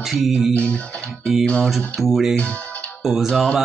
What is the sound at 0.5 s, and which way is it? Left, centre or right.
Music, left.